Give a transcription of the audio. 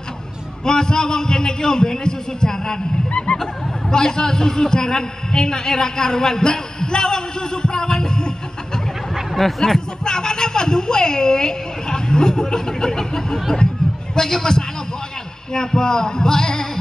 Masa wong kene iki ombene susu jaran. Kok iso susu jaran enake ra karuan. Lah wong susu perawan. Lah susu perawan apa duwe? Kowe iki mesakno mbok kan. Nyapa? Mbok.